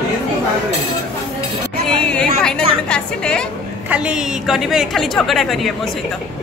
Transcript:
ଏଇ ଭାଇନା ଜଣକ ଆସିଲେ ଖାଲି କରିବେ, ଖାଲି ଝଗଡ଼ା କରିବେ ମୋ ସହିତ।